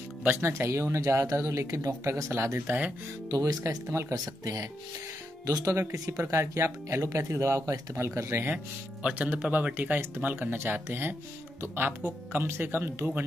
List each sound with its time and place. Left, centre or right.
0.4 s speech: right
1.2 s speech: right
3.3 s speech: right
3.6 s speech: right
5.8 s speech: right
9.0 s speech: centre